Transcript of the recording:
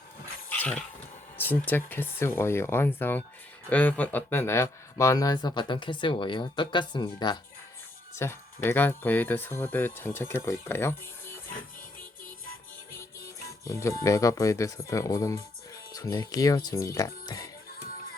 자, 진짜 캐슬 워리어 완성. 여러분 어땠나요? 만화에서 봤던 캐슬 워리어 똑같습니다. 자, 메가 블레이드 소드 장착해 볼까요? 먼저 메가 블레이드 소드 오른손에 끼워줍니다.